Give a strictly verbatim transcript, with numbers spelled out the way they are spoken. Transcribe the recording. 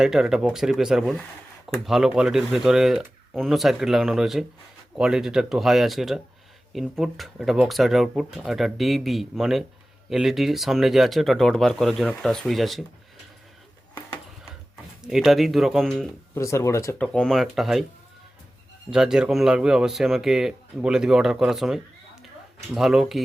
আর এটা বক্সেরই pressure board, খুব ভালো কোয়ালিটির, ভেতরে অন্য সার্কিট লাগানো রয়েছে, কোয়ালিটিটা একটু হাই আছে। এটা ইনপুট, এটা box side output, আর এটা ডিবি মানে এলইডির সামনে যে আছে ওটা ডট বার করার জন্য একটা সুইচ আছে। এটারই দুরকম প্রেসার বোর্ড আছে, একটা কমা একটা হাই। যার যেরকম লাগবে অবশ্যই আমাকে বলে দিবে অর্ডার করার সময়, ভালো কি।